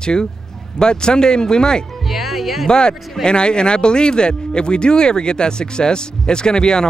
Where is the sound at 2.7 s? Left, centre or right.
Left.